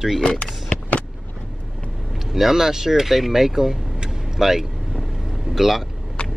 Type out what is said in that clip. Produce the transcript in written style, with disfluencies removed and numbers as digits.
3X. Now I'm not sure if they make them like Glock.